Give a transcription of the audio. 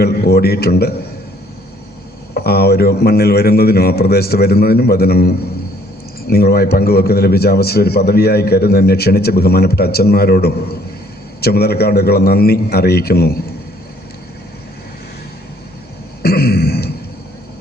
ഓടിയിട്ടുണ്ട്. ആ ഒരു മണ്ണിൽ വരുന്നതിനും ആ പ്രദേശത്ത് വരുന്നതിനും വചനം നിങ്ങളുമായി പങ്കുവെക്കുന്നതിന് ലഭിച്ച അവസരം ഒരു പദവിയായി കരുതുന്ന എന്നെ ക്ഷണിച്ച ബഹുമാനപ്പെട്ട അച്ഛന്മാരോടും ചുമതലക്കാരോടുള്ള നന്ദി അറിയിക്കുന്നു.